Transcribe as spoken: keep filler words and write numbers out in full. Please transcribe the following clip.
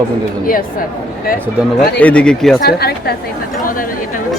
আপনাদের জন্য। Yes sir. আচ্ছা, ধন্যবাদ। এইদিকে কি আছে? আরেকটা আছে, এটা মজার, এটা হচ্ছে।